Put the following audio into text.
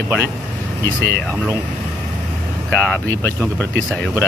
बढ़ें, जिससे हम लोग का भी बच्चों के प्रति सहयोग।